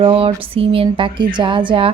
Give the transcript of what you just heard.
Rod, cement, বাকি যা যা।